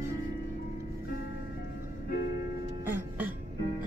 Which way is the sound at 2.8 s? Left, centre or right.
Centre.